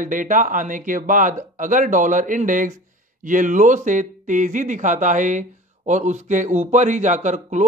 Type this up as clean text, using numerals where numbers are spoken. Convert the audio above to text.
Data आने के बाद अगर डॉलर इंडेक्स ये लो से तेजी दिखाता है और उसके ऊपर ही जाकर क्लोज।